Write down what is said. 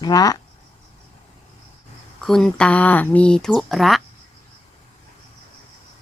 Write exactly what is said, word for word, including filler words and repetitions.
ระ คุณตามีธุระ